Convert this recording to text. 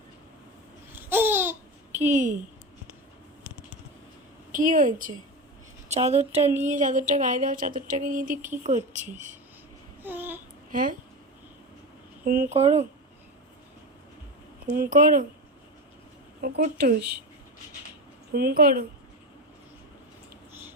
কি কি হয়েছে? চাদরটা নিয়ে, চাদরটা গায়ে দেওয়া চাদরটাকে নিয়ে তুই কী করছিস? হ্যাঁ, ঘুম করো, ঘুম করো, ও কুট্টুস, ঘুম করো।